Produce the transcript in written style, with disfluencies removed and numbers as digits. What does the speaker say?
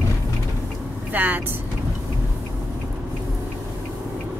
That.